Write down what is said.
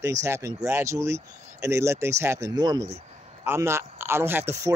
Things happen gradually and they let things happen normally. I don't have to force.